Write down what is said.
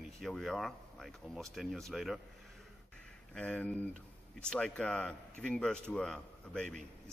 Here we are, like almost 10 years later, and it's like giving birth to a baby.